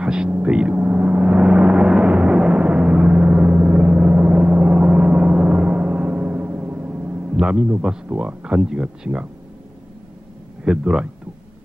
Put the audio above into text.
走っている。波のバスとは感じが違う。ヘッドライト。